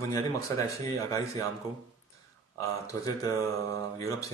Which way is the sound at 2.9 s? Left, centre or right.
Centre.